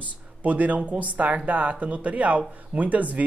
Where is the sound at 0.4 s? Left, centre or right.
Right.